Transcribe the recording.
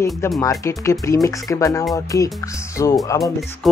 एकदम मार्केट के प्रीमिक्स के बना हुआ केक। सो अब हम इसको